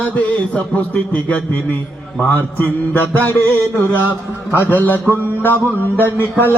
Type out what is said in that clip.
దేశపు స్థితిగతిని మార్చిందతడేనురా, కదలకుండా ఉండని కల.